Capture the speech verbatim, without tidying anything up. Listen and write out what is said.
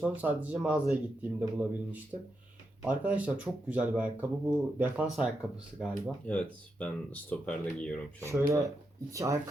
Son sadece mağazaya gittiğimde bulabilmiştim. Arkadaşlar, çok güzel bir ayakkabı. Bu defans ayakkabısı galiba. Evet, ben stoperde giyiyorum şu anda. Şöyle iki.